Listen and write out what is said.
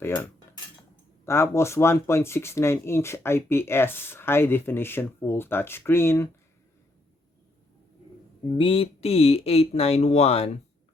Ito yun. Tapos, 1.69 inch IPS high definition full touchscreen. BT891.